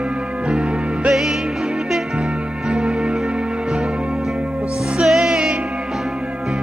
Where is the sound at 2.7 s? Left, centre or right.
Centre.